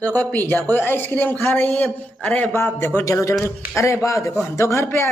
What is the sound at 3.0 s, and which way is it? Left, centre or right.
Speech, left.